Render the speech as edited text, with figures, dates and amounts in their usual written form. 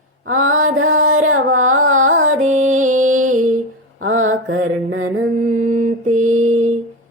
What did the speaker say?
ಆಧಾರವಾದೆ ಆ ಕರ್ಣನಂತೆ.